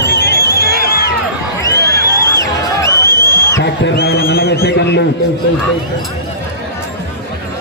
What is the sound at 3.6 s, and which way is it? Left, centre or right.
A man's voice, left.